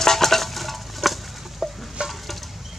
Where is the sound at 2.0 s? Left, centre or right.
Right.